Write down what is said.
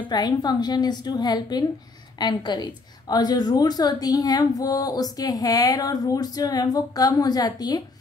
Prime function is to help in anchorage. और जो roots होती हैं वो उसके हेयर और रूट्स जो हैं वो कम हो जाती है।